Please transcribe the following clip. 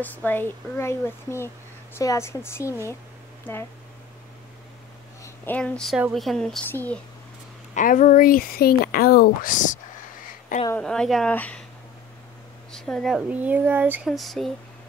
This light right with me so you guys can see me there. And so we can see everything else. I don't know, I gotta, so that you guys can see.